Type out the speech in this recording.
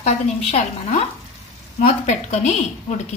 10 నిమిషాలు మనం మూత పెట్టుకొని ఉడికి.